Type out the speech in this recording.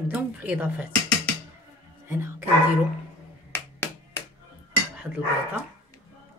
نبداو في الاضافات. هنا كنديروا واحد البيضة.